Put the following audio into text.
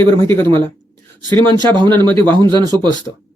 बरं माहिती का तुम्हाला? श्रीमानच्या भावनांमध्ये वाहून जाणं सोपं असतं.